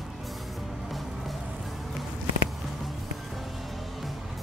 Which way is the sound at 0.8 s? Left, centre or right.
Centre.